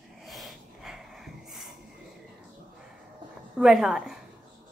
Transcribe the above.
Red hot.